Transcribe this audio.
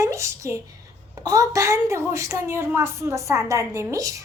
Demiş ki, aa ben de hoşlanıyorum aslında senden demiş.